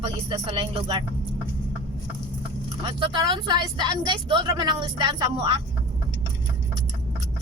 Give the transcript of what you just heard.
Pag-isda sa laing lugar. Magtataron sa isdaan, guys, doon ra man ang isdaan sa mua.